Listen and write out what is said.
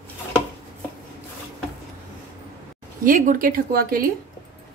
ये गुड़ के ठकुआ के लिए।